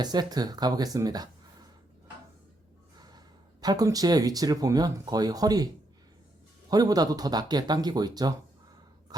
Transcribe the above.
세트 가보겠습니다. 팔꿈치의 위치를 보면 거의 허리보다도 더 낮게 당기고 있죠.